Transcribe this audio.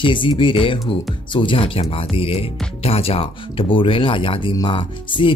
ဖြည့်ဆည်းပေးတယ်ဟုဆိုကြပြန်ပါသေးတယ်။ဒါကြောင့်တပိုတွဲလာရာသီမှာစေ